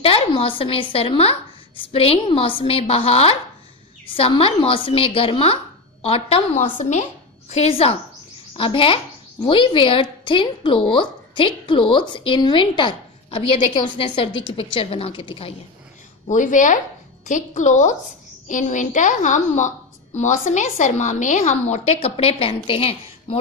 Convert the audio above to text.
मौसम सरमा, स्प्रिंग मौसम बहार, समर मौसम गर्मा, ऑटम मौसम खिजा। अब है we wear thin cloth thick clothes in winter. अब ये देखें उसने सर्दी की पिक्चर बना के दिखाई है। We wear thick clothes in winter, हम मौसम सरमा में हम मोटे कपड़े पहनते हैं।